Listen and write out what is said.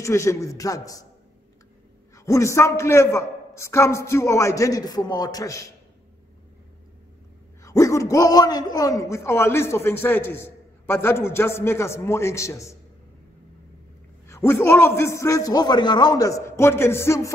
Situation with drugs? Will some clever scum steal our identity from our trash? We could go on and on with our list of anxieties, but that will just make us more anxious. With all of these threats hovering around us, God can seem